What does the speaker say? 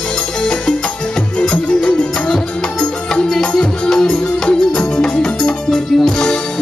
Senajan rindu tetep peduli.